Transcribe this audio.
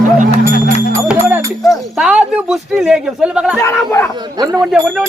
அவன் சொல்லக்கூடாது. தாது புஷ்டி லேகியம் சொல்லு பார்க்கலாம். ஒண்ணு ஒண்ணு ஒண்ணு.